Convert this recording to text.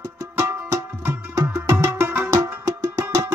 (no speech)